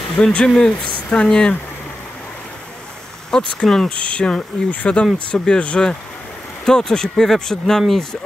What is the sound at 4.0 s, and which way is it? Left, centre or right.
Speech, left.